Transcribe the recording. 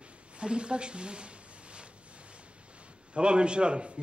Hadi git bak şuna hadi. Tamam hemşire hanım.